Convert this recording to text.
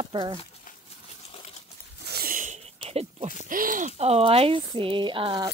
Good boy. Oh, I see.